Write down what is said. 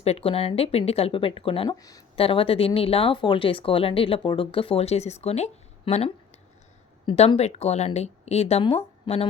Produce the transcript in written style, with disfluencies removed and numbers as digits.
పెట్టుకున్నానండి, పిండి కలిపి పెట్టుకున్నాను. తర్వాత దీన్ని ఇలా ఫోల్డ్ చేసుకోవాలండి. ఇలా పొడుగ్గా ఫోల్డ్ చేసేసుకొని మనం దమ్ పెట్టుకోవాలండి. ఈ దమ్ము మనం